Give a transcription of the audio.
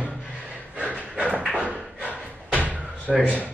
6.